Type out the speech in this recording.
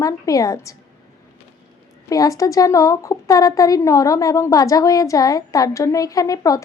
পেঁয়াজ। পেঁয়াজটা যেন খুব তাড়াতাড়ি নরম এবং ভাজা হয়ে যায়, তার জন্য এখানে প্রথমে।